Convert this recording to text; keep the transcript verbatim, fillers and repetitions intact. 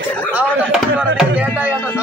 அவன்கிட்ட புடிச்சு வர ஏன்டா ஏன்டா.